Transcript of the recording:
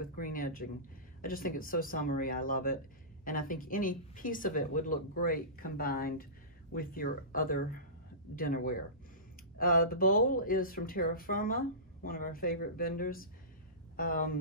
With green edging. I just think it's so summery. I love it. And I think any piece of it would look great combined with your other dinnerware. The bowl is from Terrafirma, one of our favorite vendors.